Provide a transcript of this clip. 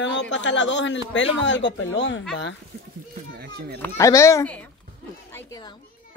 Me voy a pasar la dos en el pelo, me va algo pelón, va. Ahí ve. Ahí quedamos.